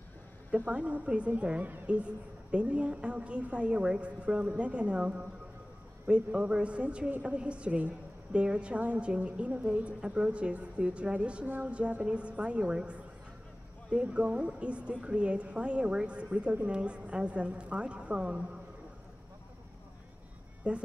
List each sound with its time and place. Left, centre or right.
0.7 s a woman's voice: centre
20.7 s a woman's voice: centre